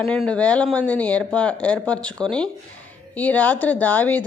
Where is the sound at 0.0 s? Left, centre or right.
Centre.